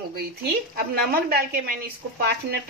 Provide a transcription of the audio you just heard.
हो गई थी। अब नमक डाल के मैंने इसको 5 मिनट।